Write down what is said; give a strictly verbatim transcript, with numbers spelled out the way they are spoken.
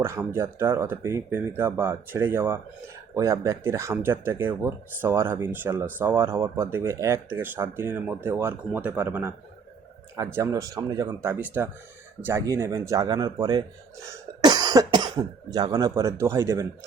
হামজাতটার অর্থাৎ প্রেমিক প্রেমিকা বা ছেড়ে যাওয়া ওই ব্যক্তির হামজাতটাকে উপর সওয়ার হবে ইনশাল্লাহ। সওয়ার হওয়ার পর দেখবে এক থেকে সাত দিনের মধ্যে ও আর ঘুমোতে পারবে না। আর যেমন সামনে যখন তাবিজটা জাগিয়ে নেবেন, জাগানোর পরে জাগানোর পরে দোহাই দেবেন।